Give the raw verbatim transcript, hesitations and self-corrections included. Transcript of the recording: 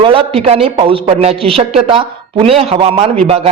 तुरळक ठिकाणी पाऊस पडण्याची शक्यता पुणे हवामान विभागाने.